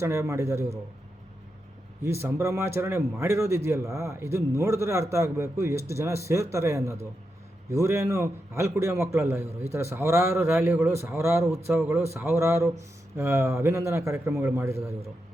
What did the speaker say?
ಮಾಡಿದ್ದಾರೆ ಇವರು. ಈ ಸಂಭ್ರಮಾಚರಣೆ ಮಾಡಿರೋದಿದೆಯಲ್ಲ, ಇದು ನೋಡಿದ್ರೆ ಅರ್ಥ ಆಗಬೇಕು ಎಷ್ಟು ಜನ ಸೇರ್ತಾರೆ ಅನ್ನೋದು. ಇವರೇನು ಹಾಲು ಕುಡಿಯೋ ಮಕ್ಕಳಲ್ಲ ಇವರು. ಈ ಥರ ಸಾವಿರಾರು ರ್ಯಾಲಿಗಳು, ಸಾವಿರಾರು ಉತ್ಸವಗಳು, ಸಾವಿರಾರು ಅಭಿನಂದನಾ ಕಾರ್ಯಕ್ರಮಗಳು ಮಾಡಿರ್ತಾರೆ ಇವರು.